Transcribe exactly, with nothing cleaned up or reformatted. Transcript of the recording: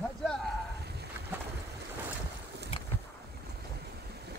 가자.